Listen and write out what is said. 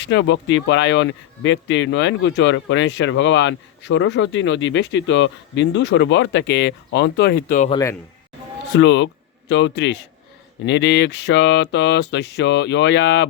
ভক্তি পরায়ণ ব্যক্তির নয়নগোচর পরমেশ্বর ভগবান সরস্বতী নদী বেষ্টিত বিন্দু সরোবর থেকে অন্তর্হিত হলেন। শ্লোক 34। নিরীক্ষতস্তস্য যয়া।